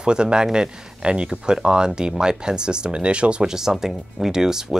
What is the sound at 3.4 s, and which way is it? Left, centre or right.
Speech, centre.